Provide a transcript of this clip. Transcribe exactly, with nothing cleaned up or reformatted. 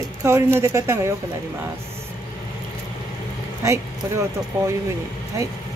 香りの出方が良くなります。はい、これをとこういうふうに、はい。